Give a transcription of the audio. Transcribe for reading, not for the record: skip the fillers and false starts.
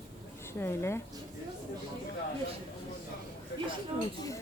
Şöyle. Evet.